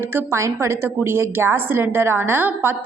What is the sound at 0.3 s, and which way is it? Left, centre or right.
A woman's voice, right.